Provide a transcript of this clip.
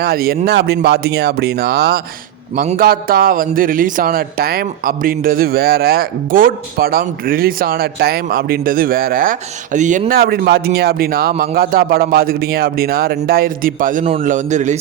அது என்ன அப்படின்னு பார்த்தீங்க அப்படின்னா, மங்காத்தா வந்து ரிலீஸ் ஆன டைம் அப்படின்றது வேற, கோட் படம் ரிலீஸ் ஆன டைம் அப்படின்றது வேற. அது என்ன அப்படின்னு பார்த்தீங்க அப்படின்னா, மங்காத்தா படம் பார்த்துக்கிட்டீங்க அப்படின்னா 2011 வந்து ரிலீஸ்.